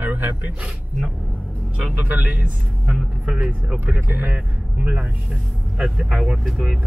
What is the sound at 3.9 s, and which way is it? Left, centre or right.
Speech, right.